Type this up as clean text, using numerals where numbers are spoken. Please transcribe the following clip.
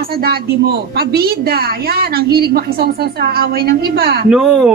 Sa daddy mo. Pabida. Yan, ang hilig makisawsaw sa away ng iba. No!